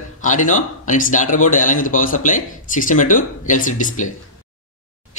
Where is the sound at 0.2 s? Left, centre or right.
Left.